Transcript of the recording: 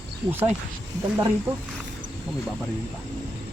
Usay, ganda rito. Oh, may babarilin pa.